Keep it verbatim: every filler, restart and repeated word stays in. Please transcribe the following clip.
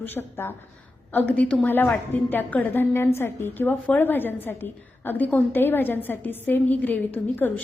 शकता. अगदी तुम्हाला वाटतील त्या कडधान्यांसाठी किंवा फळभाज्यांसाठी, अगदी कोणत्याही भाज्यांसाठी सेम ही ग्रेव्ही तुम्ही करू शकता.